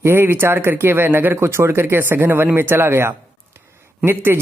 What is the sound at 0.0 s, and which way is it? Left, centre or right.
Speech, right.